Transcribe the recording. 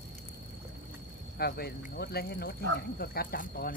À, về nốt lấy hết nốt hình ảnh có cắt chấm to.